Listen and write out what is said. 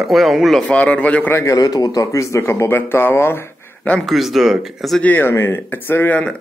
Olyan hullafáradt vagyok, reggel 5 óta küzdök a babettával. Nem küzdök, ez egy élmény. Egyszerűen.